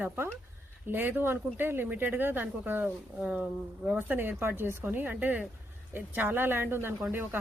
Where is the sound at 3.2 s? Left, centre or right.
Centre.